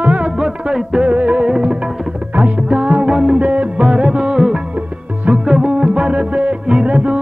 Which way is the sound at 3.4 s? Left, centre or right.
Right.